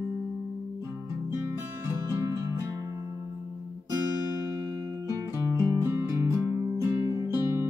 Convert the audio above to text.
(no speech)